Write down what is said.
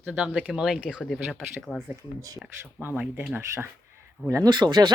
Недавно такий маленький ходив, вже перший клас закінчив. Так що мама йде наша Гуля. Ну що, вже.